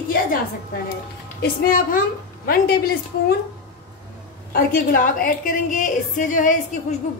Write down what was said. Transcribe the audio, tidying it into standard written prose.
किया जा सकता है। इसमें अब हम 1 टेबल स्पून अर्के गुलाब ऐड करेंगे। इससे जो है इसकी खुशबू।